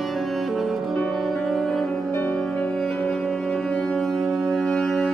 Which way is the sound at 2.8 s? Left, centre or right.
Left.